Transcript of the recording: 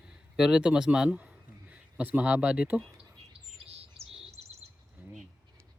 Pero dito mas maano, mas mahaba dito. Ayan.